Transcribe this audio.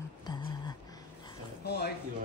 Hi.